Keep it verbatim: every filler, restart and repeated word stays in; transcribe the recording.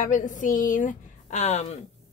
Haven't seen um,